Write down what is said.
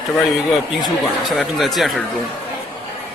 这边有一个冰球馆，现在正在建设之中。